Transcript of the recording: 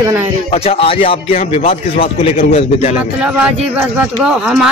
बना रही। अच्छा, आज आपके यहाँ विवाद किस बात को लेकर हुआ इस विद्यालय में? मतलब आज ही बस वो हम।